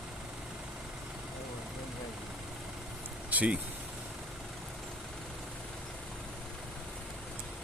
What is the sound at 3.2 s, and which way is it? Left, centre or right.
Vehicle, right.